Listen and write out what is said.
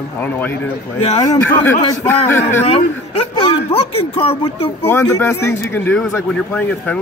I don't know why he didn't play. Yeah, I didn't fucking play Firewall, bro. This is broken card. What the fuck? One of the best things you can do is like when you're playing against Pendulum.